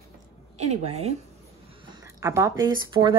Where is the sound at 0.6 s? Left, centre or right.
Right.